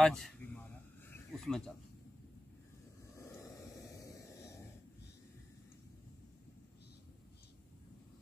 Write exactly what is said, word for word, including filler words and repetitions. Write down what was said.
आज उसमें चल।